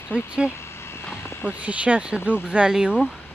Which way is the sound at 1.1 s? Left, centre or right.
Left.